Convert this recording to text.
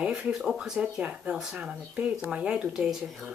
Heeft opgezet. Ja, wel samen met Peter, maar jij doet deze.